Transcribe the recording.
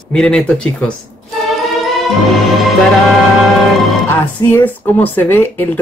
Miren esto, chicos. ¡Tarán! Así es como se ve el